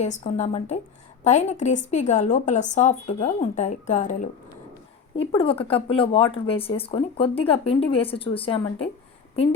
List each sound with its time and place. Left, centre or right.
0.0 s a woman's voice: left
5.3 s speech: centre